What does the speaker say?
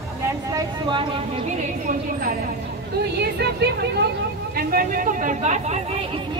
Landslides हुआ है heavy rainfall के कारण। तो ये सब भी हम लोग एनवायरनमेंट को बर्बाद कर रहे हैं, इसलिए।